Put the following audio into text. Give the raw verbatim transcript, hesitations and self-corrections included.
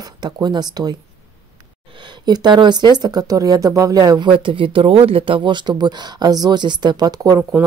Такой настой. И второе средство, которое я добавляю в это ведро, для того, чтобы азотистая подкормка у нас